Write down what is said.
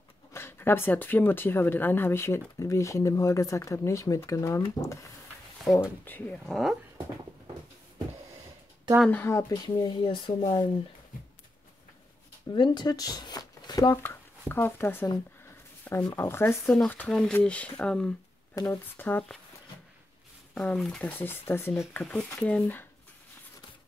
Da gab es ja vier Motive, aber den einen habe ich, wie ich in dem Haul gesagt habe, nicht mitgenommen. Und ja. Dann habe ich mir hier so mal einen Vintage Block gekauft. Da sind auch Reste noch drin, die ich benutzt habe, dass sie nicht kaputt gehen.